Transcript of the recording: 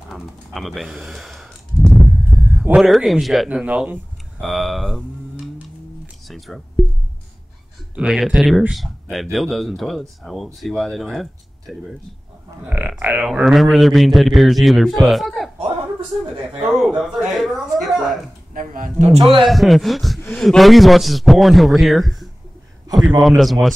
I'm abandoning it. What air games you got in Dalton? Saints Row. Do they get teddy bears? They have dildos and toilets. I won't see why they don't have teddy bears. I don't remember there being teddy bears either, but... 100% the damn thing. Oh, hey, skip that. Never mind. Don't show that. Logan's watches porn over here. Hope your mom doesn't watch.